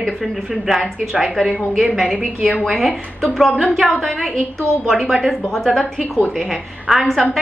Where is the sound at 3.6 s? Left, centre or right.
Centre.